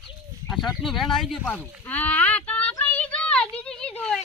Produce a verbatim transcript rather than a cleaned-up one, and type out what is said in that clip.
આ શર્ટનું વેણ આવી ગયું પાછું. હા, તો આપણે ઈ જોવે, બીજું ઈ જોવે.